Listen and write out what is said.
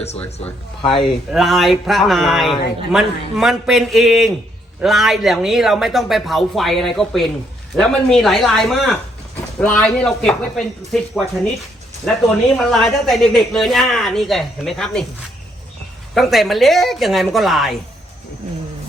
สวยสวย ไผ่ ลายพระนายมันเป็นเอง ลายเหล่านี้เราไม่ต้องไปเผาไฟอะไรก็เป็น แล้วมันมีหลายลายมาก ลายนี่เราเก็บไว้เป็น10กว่าชนิด และตัวนี้มันลายตั้งแต่เด็ก ๆ เลยเนี่ยนี่ไงเห็นไหมครับนี่ ตั้งแต่มันเล็กยังไงมันก็ลาย